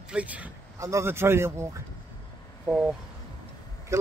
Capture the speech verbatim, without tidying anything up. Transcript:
Complete another training walk for.